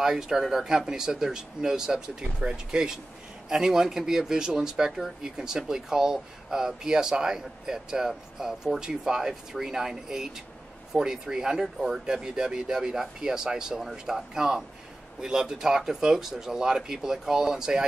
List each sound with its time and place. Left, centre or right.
0.0 s speech: centre